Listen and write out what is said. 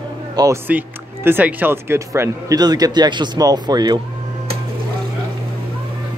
Oh, see? This is how you can tell it's a good friend. He doesn't get the extra small for you.